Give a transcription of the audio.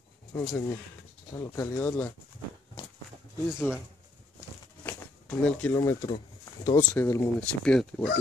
Estamos en la localidad La Isla, en el kilómetro 12 del municipio de Tihuatlán.